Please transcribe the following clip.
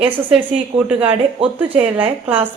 SSLC കൂട്ടുകാരുടെ ഒത്തുചേരലായ class.